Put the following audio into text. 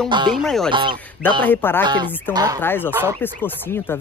Bem maiores. Dá pra reparar que eles estão lá atrás, ó, só o pescocinho, tá